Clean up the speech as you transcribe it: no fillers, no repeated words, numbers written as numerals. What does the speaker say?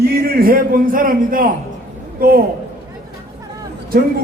일을 해본 사람이다. 또 전국.